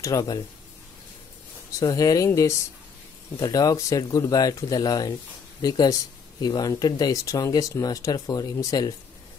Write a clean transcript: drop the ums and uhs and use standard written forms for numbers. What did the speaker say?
Trouble. So hearing this, the dog said goodbye to the lion because he wanted the strongest master for himself.